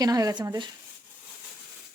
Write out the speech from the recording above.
কেনা হয়ে গেছে আমাদের।